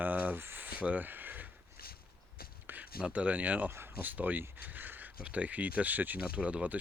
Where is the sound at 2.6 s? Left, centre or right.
Right.